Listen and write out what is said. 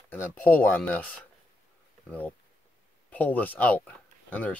And then pull on this, and it'll pull this out. And there's